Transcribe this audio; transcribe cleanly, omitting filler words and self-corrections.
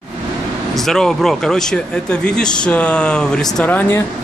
Здорово, бро. Короче, это видишь, в ресторане.